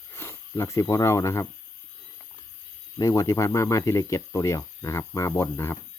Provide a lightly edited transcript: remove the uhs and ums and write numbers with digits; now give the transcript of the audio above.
หลักสิบของเรานะครับ ในงวดที่ผ่านมามาที่เลข7ตัวเดียวนะครับ มาบนนะครับ